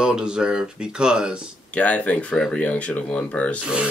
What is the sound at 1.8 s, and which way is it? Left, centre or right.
Speech, left.